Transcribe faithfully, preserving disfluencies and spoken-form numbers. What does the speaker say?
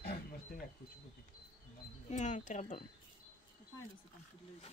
Мартиняк хочу бути. Ну, треба. Файно все там підлизу.